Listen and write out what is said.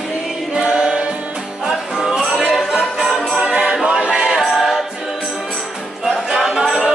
Aku ole fakamolemole atu.